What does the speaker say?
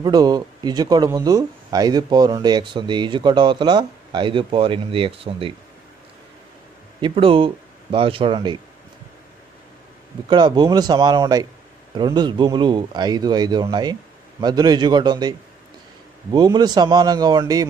ఇప్పుడు ఇజుకోడు ముందు 5 power 2 X ఉంది, ఇజుకోడు అవతల 5 పవర్ 8 ఎక్స్ ఉంది. ఇప్పుడు బాగా చూడండి, ఇక్కడ భూములు సమానం ఉన్నాయి, రెండు భూములు 5 5 ఉన్నాయి, మధ్యలో ఇజుకోటు ఉంది. భూములు సమానంగా ఉండి.